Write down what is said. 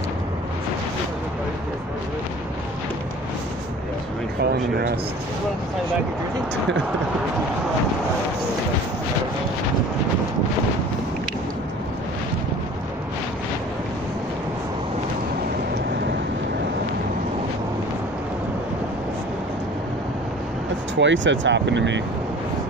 Calling and rest. That's twice that's happened to me.